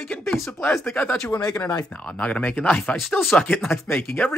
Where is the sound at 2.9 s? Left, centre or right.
Centre.